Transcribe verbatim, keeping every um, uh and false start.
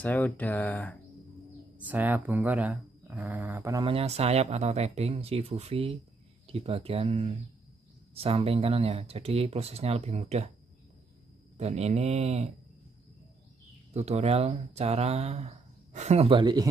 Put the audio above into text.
Saya udah saya bongkar ya, eh, apa namanya, sayap atau tebing si Fufi di bagian samping kanan ya. Jadi prosesnya lebih mudah. Dan ini tutorial cara ngembaliin.